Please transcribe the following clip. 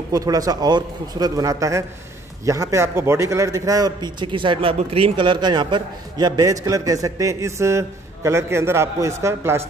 को थोड़ा सा और खूबसूरत बनाता है। यहाँ पे आपको बॉडी कलर दिख रहा है और पीछे की साइड में आपको क्रीम कलर का यहाँ पर, या बेज कलर कह सकते हैं, इस कलर के अंदर आपको इसका